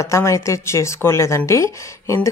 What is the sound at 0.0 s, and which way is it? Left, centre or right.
A woman's voice, left.